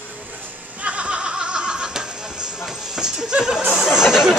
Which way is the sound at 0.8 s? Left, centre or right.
Right.